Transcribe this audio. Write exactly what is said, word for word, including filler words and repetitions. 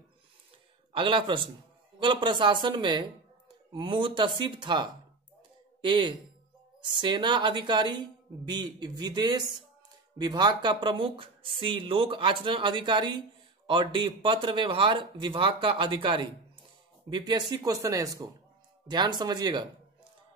अगला प्रश्न, मुगल प्रशासन में मुहतसिब था। ए सेना अधिकारी, बी विदेश विभाग का प्रमुख, सी लोक आचरण अधिकारी और डी पत्र व्यवहार विभाग का अधिकारी। बीपीएससी क्वेश्चन है, इसको ध्यान समझिएगा।